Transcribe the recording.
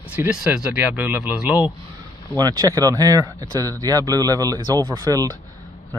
See, this says that the AdBlue level is low, but when I check it on here, it says that the AdBlue level is overfilled and